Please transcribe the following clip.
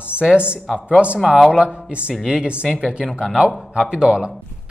Acesse a próxima aula e se ligue sempre aqui no canal Rapidola.